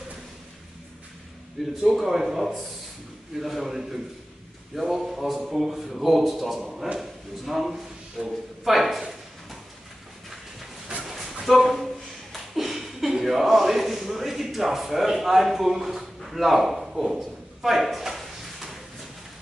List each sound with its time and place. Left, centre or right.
1.8 s a man's voice: centre
8.2 s speech: right
8.6 s a man's voice: centre
11.1 s a sound: centre